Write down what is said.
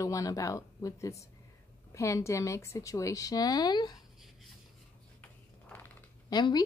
One about with this pandemic situation. And